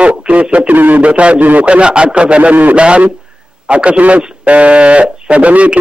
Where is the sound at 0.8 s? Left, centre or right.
Right.